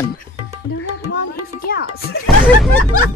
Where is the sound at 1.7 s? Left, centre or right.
Left.